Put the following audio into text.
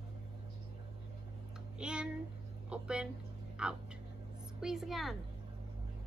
In, open, out. Squeeze again.